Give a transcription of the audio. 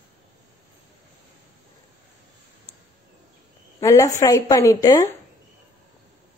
நல்லா ஃப்ரை பண்ணிவிட்டு.